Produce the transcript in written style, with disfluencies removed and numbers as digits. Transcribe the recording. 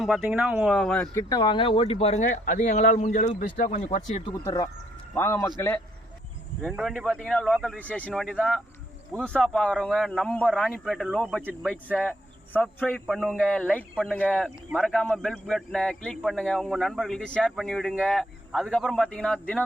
பார்த்தீங்கன்னா உங்க கிட்ட வாங்க, ஓட்டி பாருங்கள். அது எங்களால் முடிஞ்ச அளவுக்கு பெஸ்ட்டாக கொஞ்சம் குறைச்சி எடுத்து கொடுத்துட்றோம். வாங்க மக்களே. ரெண்டு வண்டி பார்த்தீங்கன்னா லோக்கல் ரிஜிஸ்ட்ரேஷன் வண்டி தான். புதுசாக பார்க்குறவங்க நம்ம ராணிப்பேட்டை லோ பட்ஜெட் பைக்ஸை சப்ஸ்கிரைப் பண்ணுங்க, லைக் பண்ணுங்கள், மறக்காமல் பெல் பட்டனை கிளிக் பண்ணுங்கள், உங்கள் நண்பர்களுக்கு ஷேர் பண்ணி விடுங்க. அதுக்கப்புறம் பார்த்தீங்கன்னா தினம்.